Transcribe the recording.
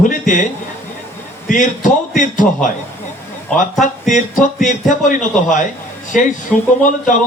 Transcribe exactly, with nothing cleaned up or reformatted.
ধুলিতে তীর্থও তীর্থ হয়, অর্থাৎ তীর্থ তীর্থে পরিণত হয়। সেই সুকোমল চরণ।